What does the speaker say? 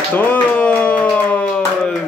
Todos.